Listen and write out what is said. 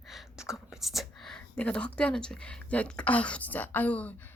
누가 보면 진짜 내가 너 학대하는 줄. 야, 아유 진짜 아유.